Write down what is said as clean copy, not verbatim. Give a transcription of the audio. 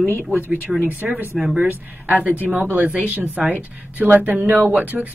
Meet with returning service members at the demobilization site to let them know what to expect.